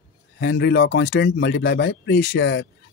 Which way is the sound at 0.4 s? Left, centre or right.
Left.